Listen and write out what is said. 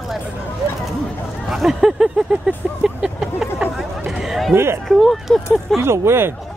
Weird. Cool. These are weird.